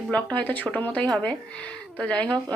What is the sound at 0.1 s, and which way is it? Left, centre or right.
Speech, centre.